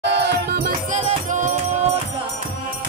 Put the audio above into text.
Mama sele ndodwa.